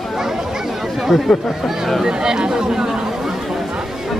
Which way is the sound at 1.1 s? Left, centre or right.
Centre.